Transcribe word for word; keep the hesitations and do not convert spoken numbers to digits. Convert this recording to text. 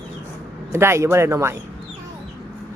ได้อยู่บ่ได้หน่อไม้?